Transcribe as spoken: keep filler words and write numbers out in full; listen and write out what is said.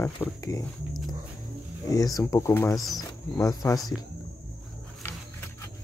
Porque es un poco más, más fácil.